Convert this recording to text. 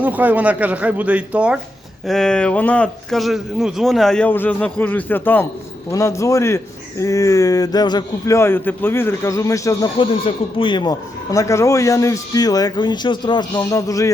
Ну, хай вона каже, хай буде і так. Вона каже, ну, дзвонить, а я вже знаходжуся там, в надзорі, і де вже купляю тепловізор. Кажу, ми ще знаходимося, купуємо. Вона каже, ой, я не вспіла. Я кажу, нічого страшного, в нас вже є.